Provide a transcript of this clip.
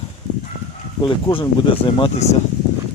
Коли кожен буде займатися.